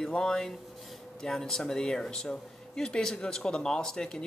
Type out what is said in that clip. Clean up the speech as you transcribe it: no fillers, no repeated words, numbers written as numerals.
Line down in some of the areas. So use basically what's called a Mahlstick, and